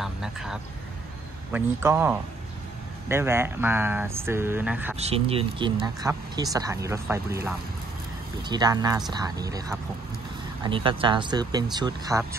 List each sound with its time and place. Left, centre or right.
0.0 s speech: centre
4.9 s speech: right